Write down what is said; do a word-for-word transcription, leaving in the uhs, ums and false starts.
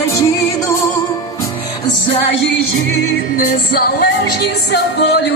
Україну, за її незалежність, за волю.